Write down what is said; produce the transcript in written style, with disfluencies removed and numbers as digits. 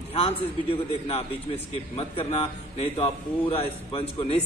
ध्यान से इस वीडियो को देखना, बीच में स्किप मत करना, नहीं तो आप पूरा इस पंच को नहीं।